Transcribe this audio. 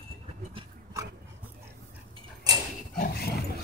(no speech)